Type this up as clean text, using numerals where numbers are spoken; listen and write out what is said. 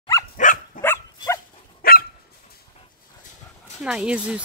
Na, ihr Süßen.